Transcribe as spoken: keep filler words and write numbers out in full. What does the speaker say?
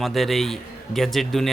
আমাদের এই গ্যাজেট দুনিয়া।